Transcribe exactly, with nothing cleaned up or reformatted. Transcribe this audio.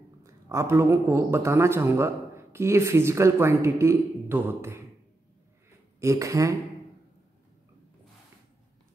आप लोगों को बताना चाहूँगा कि ये फिजिकल क्वांटिटी दो होते हैं, एक है।